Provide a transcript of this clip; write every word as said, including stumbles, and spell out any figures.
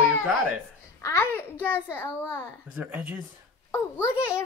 You got it. I guess it a lot. Was there edges? Oh, look at your